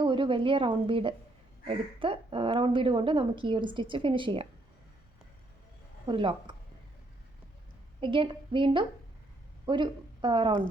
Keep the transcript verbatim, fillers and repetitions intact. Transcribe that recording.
ഒരു വലിയ round Bede എടുത്ത് റൗണ്ട് ബീഡ് കൊണ്ട് നമുക്ക് ഈ ഒരു സ്റ്റിച്ച് ഫിനിഷ് ചെയ്യാം. ഒരു ലോക്ക്. അഗൈൻ വീണ്ടും ഒരു റൗണ്ട്.